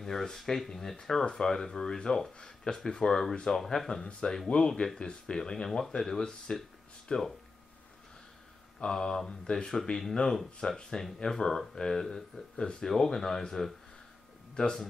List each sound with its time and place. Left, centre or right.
0.0 s speech: centre
4.0 s speech: centre
6.5 s speech: left
8.7 s speech: centre